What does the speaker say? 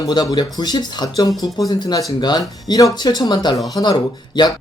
보다 무려 94.9%나 증가한 1억 7천만 달러, 한화로 약